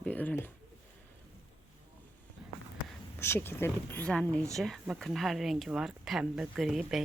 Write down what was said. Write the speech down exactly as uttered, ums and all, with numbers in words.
Bir ürün. Bu şekilde bir düzenleyici. Bakın her rengi var. Pembe, gri, beyaz.